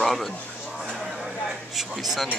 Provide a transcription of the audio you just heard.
Robin. Should be sending.